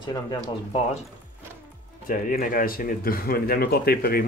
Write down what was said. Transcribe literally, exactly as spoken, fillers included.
Qena më djemë tash bashkë. Që jene ka e qeni du, më djemë nuk ka tepër i.